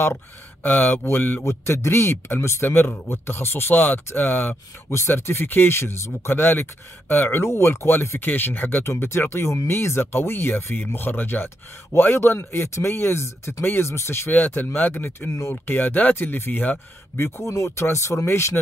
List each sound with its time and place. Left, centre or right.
0.7 s speech: left
1.4 s speech: left
7.4 s speech: left
14.3 s speech: left
17.5 s speech: left